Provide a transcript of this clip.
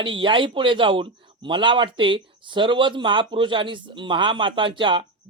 आणि याही पुढे जाऊन मला वाटते सर्वच महापुरुष आणि महामातांच्या.